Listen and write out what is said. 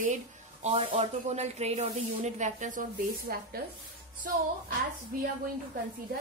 Or orthogonal trade or the unit vectors or base vectors. So as we are going to consider